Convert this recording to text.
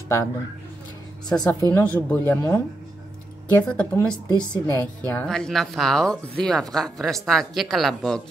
Πάντων, σας αφήνω, ζουμπούλια μου, και θα τα πούμε στη συνέχεια. Πάλι να φάω δύο αυγά βραστά και καλαμπόκι.